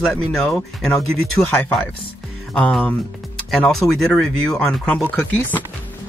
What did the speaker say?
Let me know and I'll give you 2 high fives. And also we did a review on Crumbl Cookies.